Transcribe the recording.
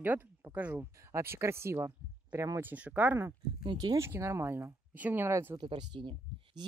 Идет, покажу. Вообще красиво. Прям очень шикарно. Ну, тенечки нормально. Еще мне нравится вот это растение.